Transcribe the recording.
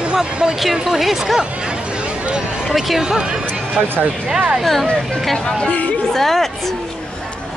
What are we queuing for here, Scott? What are we queuing for? Photo. Oh, okay. Dessert.